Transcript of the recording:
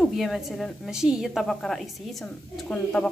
لوبيا مثلا، ماشي هي طبق رئيسي، تكون طبق.